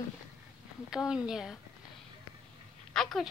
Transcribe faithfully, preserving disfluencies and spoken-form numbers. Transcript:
I'm going there. I could.